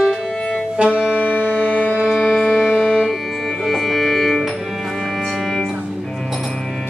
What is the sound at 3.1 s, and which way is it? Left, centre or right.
Music, centre.